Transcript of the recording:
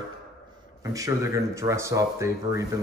I'm sure they're going to dress up. They've already been